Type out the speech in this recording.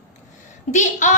The